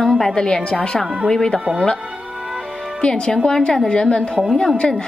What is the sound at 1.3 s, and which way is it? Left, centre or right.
Speech, centre.